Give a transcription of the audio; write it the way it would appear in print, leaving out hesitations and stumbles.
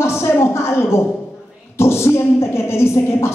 Hacemos algo, tú sientes que te dice qué pasó.